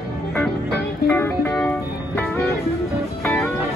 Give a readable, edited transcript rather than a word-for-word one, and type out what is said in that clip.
(no speech)